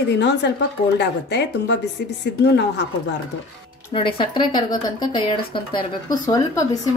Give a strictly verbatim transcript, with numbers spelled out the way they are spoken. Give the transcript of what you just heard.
ಇದು ಇನ್ನೊಂದು ಸ್ವಲ್ಪ ಕೋಲ್ಡ್ ಆಗುತ್ತೆ, ತುಂಬ ಬಿಸಿ ಬಿಸಿದ್ನು ನಾವು ಹಾಕೋಬಾರ್ದು. ನೋಡಿ, ಸಕ್ಕರೆ ಕರಗೋ ತನಕ ಕೈ ಆಡಿಸ್ಕೊಂತ ಇರಬೇಕು. ಸ್ವಲ್ಪ ಬಿಸಿ.